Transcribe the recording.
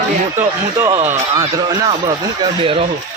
હું તો આંધળો ના, હું કે બેરો હું.